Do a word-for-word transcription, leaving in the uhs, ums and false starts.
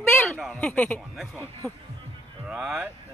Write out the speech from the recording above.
Bill. No, no, next one, next one. Right.